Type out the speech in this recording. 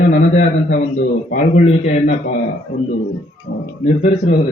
ನನ್ನದೇ ಆದಂತಹ ಒಂದು ಪಾಲ್ಗೊಳ್ಳುವಿಕೆಯನ್ನ ಒಂದು ನಿರ್ಧರಿಸಿರೋದ್ರಿಂದ.